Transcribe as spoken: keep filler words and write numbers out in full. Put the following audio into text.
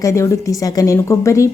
దేవుడికి తీసాక నేను కొబ్బరి.